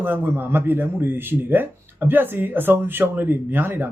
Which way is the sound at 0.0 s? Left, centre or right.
Right.